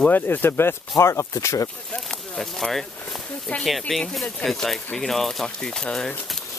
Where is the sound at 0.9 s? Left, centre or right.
Left.